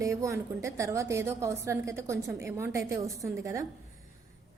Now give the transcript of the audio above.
లేవు అనుకుంటే తర్వాత ఏదో ఒక అవసరానికైతే కొంచెం అమౌంట్ అయితే వస్తుంది కదా.